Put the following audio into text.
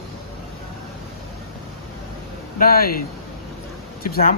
ได้ 13